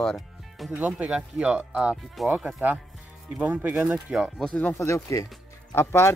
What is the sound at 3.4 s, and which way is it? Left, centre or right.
Speech, right.